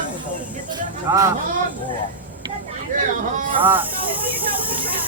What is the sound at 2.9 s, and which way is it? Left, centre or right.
Speech, right.